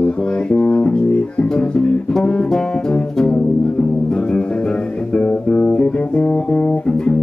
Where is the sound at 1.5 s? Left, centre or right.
Left.